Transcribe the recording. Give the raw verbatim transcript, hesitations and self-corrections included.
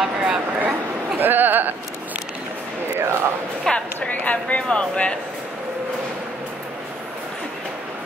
Ever. Uh, yeah. Capturing every moment.